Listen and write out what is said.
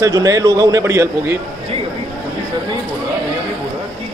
जो नए लोग हैं उन्हें बड़ी हेल्प होगी। जी, अभी सर ने ही बोला, भैया ने बोला कि।